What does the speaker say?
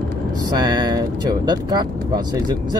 Xe chở đất cát và xây dựng rất.